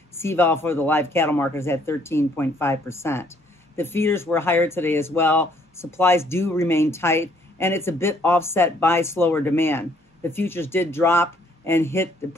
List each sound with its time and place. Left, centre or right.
0.1 s speech: centre